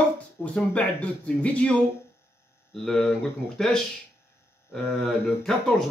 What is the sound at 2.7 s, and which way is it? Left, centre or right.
Speech, centre.